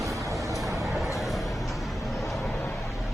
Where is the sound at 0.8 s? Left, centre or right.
Centre.